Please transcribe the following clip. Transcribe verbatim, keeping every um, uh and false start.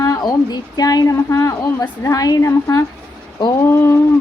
ఓం దీప్త్యాయ నమః. ఓం వసుధాయ నమః. ఓం.